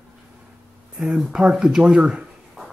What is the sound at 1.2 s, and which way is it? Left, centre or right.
Speech, centre.